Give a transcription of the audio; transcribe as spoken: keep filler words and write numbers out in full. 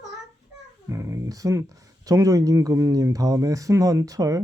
음, 순 정조 임금님 다음에 순헌철.